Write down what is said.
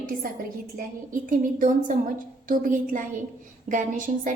पिठी साखर घेतली आहे. इथे मी 2 चम्मच तूप घेतलं आहे. गार्निशिंगसाठी.